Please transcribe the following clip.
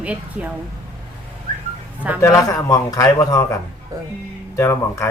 เอสเขียว แต่ละหม่องขายบ่เท่ากัน เออ แต่ละหม่องขาย